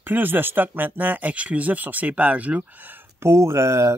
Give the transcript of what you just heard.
Plus de stock maintenant exclusif sur ces pages-là pour